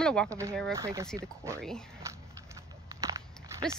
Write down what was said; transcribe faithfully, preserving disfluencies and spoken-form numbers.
Gonna walk over here real quick and see the quarry. This